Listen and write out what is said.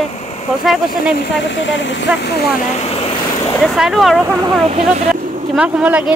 সঁচাই কৈছে নে মিছাই কৈছে, এতিয়া বিশ্বাসটো হোৱা নাই। এতিয়া চাই লওঁ আৰু অকণমান ৰখিলোঁ, তেতিয়া কিমান সময় লাগে।